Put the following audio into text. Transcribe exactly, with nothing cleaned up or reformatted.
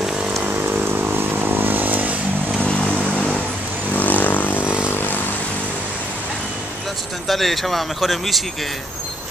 El plan sustentable se llama Mejor en Bici, que